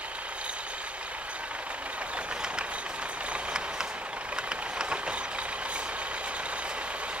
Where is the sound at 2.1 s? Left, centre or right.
Centre.